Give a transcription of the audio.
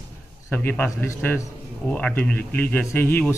सबके पास लिस्ट है, वो ऑटोमेटिकली जैसे ही वो।